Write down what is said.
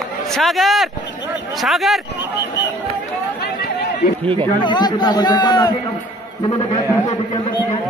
सागर सागर ठीक है।